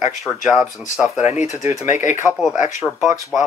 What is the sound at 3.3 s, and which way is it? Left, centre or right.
Speech, right.